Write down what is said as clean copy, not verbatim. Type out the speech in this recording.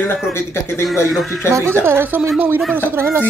Unas croqueticas que tengo ahí, unos chicharritas. Marco, para eso mismo vino, por eso traje la